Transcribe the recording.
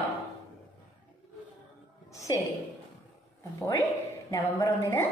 ശരി, അപ്പോൾ നവംബർ 1-ന്.